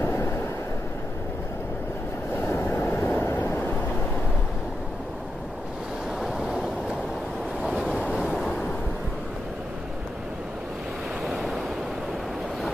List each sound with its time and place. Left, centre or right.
0.0 s waves: left
2.4 s vehicle: left
6.2 s waves: centre
7.6 s waves: centre
11.2 s waves: centre